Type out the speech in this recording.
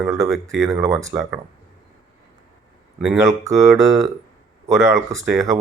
നിങ്ങളുടെ വ്യക്തിയെ നിങ്ങൾ മനസ്സിലാക്കണം. നിങ്ങൾക്കോട് ഒരാൾക്ക് സ്നേഹം.